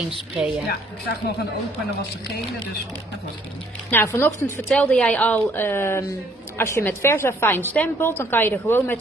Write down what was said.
Sprayen. Ja, ik zag nog een open en dat was de gele, dus dat was geel. Nou, vanochtend vertelde jij al, als je met VersaFine stempelt, dan kan je er gewoon met